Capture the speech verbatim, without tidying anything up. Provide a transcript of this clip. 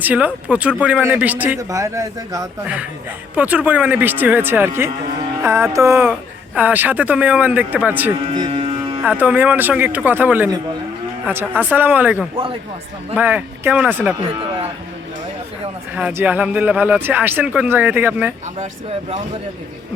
ছিল, প্রচুর পরিমাণে বৃষ্টি, ভাইরা এসে গা হাত পা সব ভিজা। প্রচুর পরিমাণে বৃষ্টি হয়েছে আর কি। আহ, তো আহ, সাথে তো মেহমান দেখতে পাচ্ছি। জি জি। আহ, তো মেহমানের সঙ্গে একটু কথা বলে নি। আচ্ছা, আসসালামু আলাইকুম। ওয়ালাইকুম আসসালাম। ভাই, কেমন আছেন আপনি? এই তো ভাই, আলহামদুলিল্লাহ ভাই, আপনি কেমন আছেন? হ্যাঁ জি, আলহামদুলিল্লাহ ভালো আছি। আসছেন কোন জায়গা থেকে আপনি? আমরা আসছি ভাই ব্রাহ্মণবাড়িয়া থেকে।